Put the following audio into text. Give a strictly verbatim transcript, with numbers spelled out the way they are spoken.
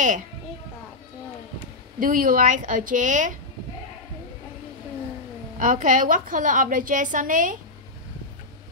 Do you like a chair? Okay, what color of the chair, Sunny?